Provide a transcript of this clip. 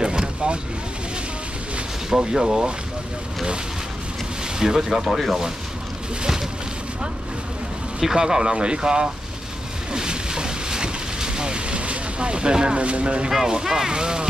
包鱼。包鱼啊无？鱼阁一个包你老板。彼跤较有人的，彼跤。免，彼跤无啊。